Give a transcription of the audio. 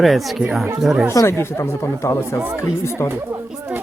Підгорецький, а, Підгорецький. Що найбільше там запам'яталося, крім історії?